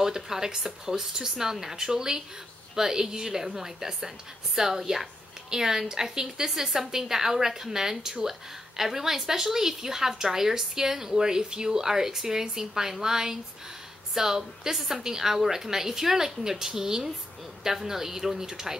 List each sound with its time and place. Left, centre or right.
0.0 s a woman's voice: centre